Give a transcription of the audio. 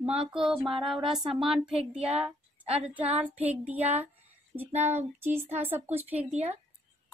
माँ को मारा उरा, सामान फेंक दिया, अचार फेंक दिया, जितना चीज़ था सब कुछ फेंक दिया।